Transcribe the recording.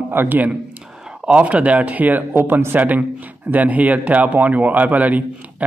Again. After that, here open setting, then here tap on your Apple ID.